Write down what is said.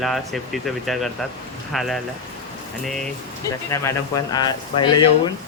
सेफ्टीचा विचार करतात आल्या आल्या. आणि रचना मॅडम पण पहिले येऊन.